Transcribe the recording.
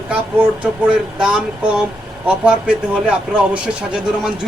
কাপড় চোপড়ের দাম কম অফার পেতে হলে আপনারা অবশ্যই সাজ্জাদুর রহমান।